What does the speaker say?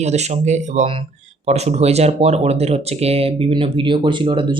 ওদের সঙ্গে। এবং ফটোশ্যুট হয়ে যাওয়ার পর ওদের হচ্ছে গিয়ে বিভিন্ন ভিডিও করছিল ওরা দুজন।